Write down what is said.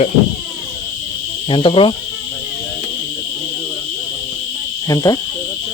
ఎంత బ్రో? ఎంత?